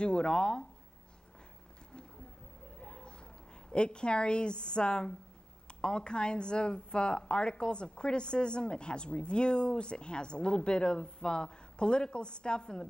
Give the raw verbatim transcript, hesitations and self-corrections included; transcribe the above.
Do it all. It carries um, all kinds of uh, articles of criticism. It has reviews. It has a little bit of uh, political stuff in the